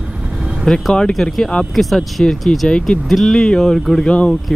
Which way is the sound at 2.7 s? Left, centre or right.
Centre.